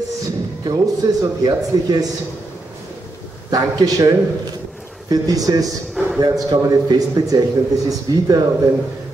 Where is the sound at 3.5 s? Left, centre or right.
Right.